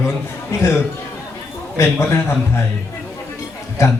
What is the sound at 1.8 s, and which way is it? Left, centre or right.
Speech, left.